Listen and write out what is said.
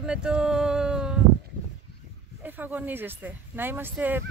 Με το εφαγωνίζεστε, να είμαστε.